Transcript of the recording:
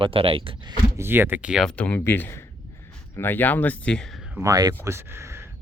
Батарейка. Є такий автомобіль в наявності, має якусь.